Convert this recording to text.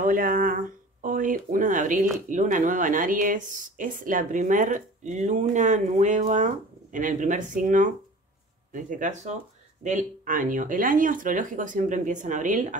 Hola, hoy 1 de abril, luna nueva en Aries. Es la primer luna nueva en el primer signo, en este caso, del año. El año astrológico siempre empieza en abril.